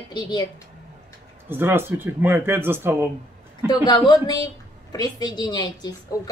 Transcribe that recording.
Привет. Здравствуйте, мы опять за столом. Кто голодный, присоединяйтесь. У